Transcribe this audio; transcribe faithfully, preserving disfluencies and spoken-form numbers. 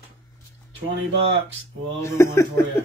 twenty bucks. We'll open one for you.